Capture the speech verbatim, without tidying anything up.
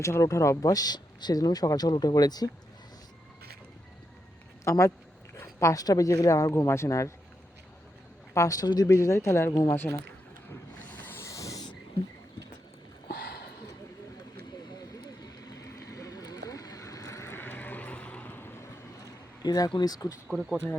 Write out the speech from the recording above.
সকাল ওঠার অভ্যাস, সেজন্য আমি সকাল সকাল উঠে পড়েছি। আমার পাঁচটা বেজে গেলে আমার ঘুম আসে না আর। পাঁচটা যদি বেজে যায় তাহলে আর ঘুম আসে না। এরা এখন স্কুটি করে কোথায়?